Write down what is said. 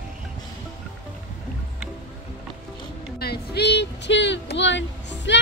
3, 2, 1, slide.